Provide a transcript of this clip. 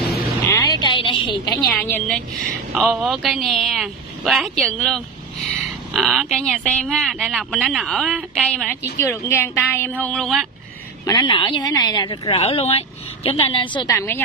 Cái cây này cả nhà nhìn đi. Ồ, cây nè, quá chừng luôn. Cả nhà xem ha, đại lộc mà nó nở á, cây mà nó chỉ chưa được gang tay em thương luôn á, mà nó nở như thế này là rực rỡ luôn ấy. Chúng ta nên sưu tầm cái.